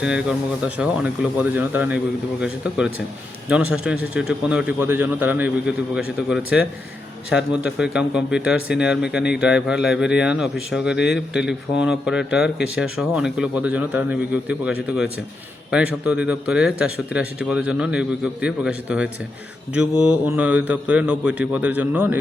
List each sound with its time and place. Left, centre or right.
0.0 s a man's voice: centre
10.9 s speech: left
11.3 s a man's voice: centre